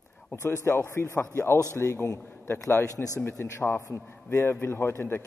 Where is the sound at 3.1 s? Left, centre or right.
Left.